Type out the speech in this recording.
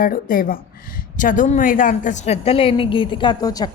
దేవా. చదువు మీద అంత శ్రద్ధ లేని గీతికతో.